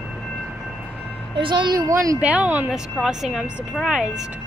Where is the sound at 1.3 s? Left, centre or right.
Right.